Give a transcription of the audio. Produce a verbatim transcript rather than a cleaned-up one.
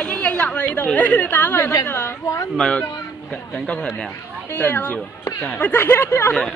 一一入啊呢度，你打過嚟得㗎啦。唔係喎，緊緊急係咩啊？真係唔知喎，真係。咪就係一一。即係。